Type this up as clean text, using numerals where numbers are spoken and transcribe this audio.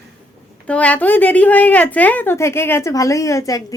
তো এতই দেরি হয়ে গেছে, তো থেকে গেছে, ভালোই হয়েছে একদিন।